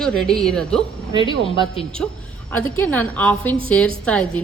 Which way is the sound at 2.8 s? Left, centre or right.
Centre.